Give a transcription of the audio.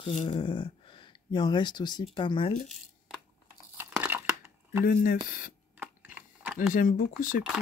il en reste aussi pas mal. Le 9. J'aime beaucoup ce petit